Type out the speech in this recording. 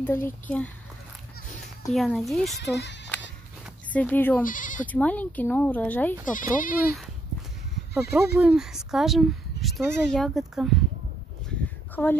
Вдалеке. Я надеюсь, что соберем хоть маленький, но урожай. Попробуем, скажем, что за ягодка. Хваля.